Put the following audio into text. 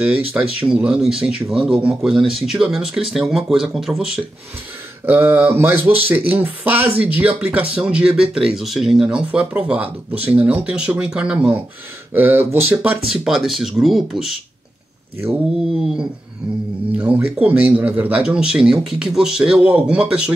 Está estimulando, incentivando alguma coisa nesse sentido, a menos que eles tenham alguma coisa contra você. Mas você, em fase de aplicação de EB3, ou seja, ainda não foi aprovado, você ainda não tem o seu green card na mão, você participar desses grupos, eu não recomendo, na verdade, eu não sei nem o que que você ou alguma pessoa.